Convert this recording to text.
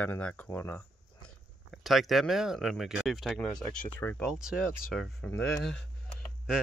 Down in that corner. Take them out and we go. We've taken those extra 3 bolts out, so from there,